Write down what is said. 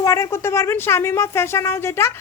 Order করতে পারবেন। Shamima fashion house, এটা।